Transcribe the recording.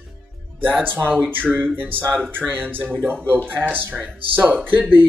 That's why we true inside of trends and we don't go past trends. So it could be